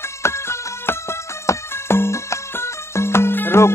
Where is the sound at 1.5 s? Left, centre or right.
Left.